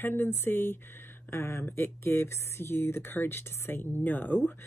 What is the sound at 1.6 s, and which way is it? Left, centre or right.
Speech, left.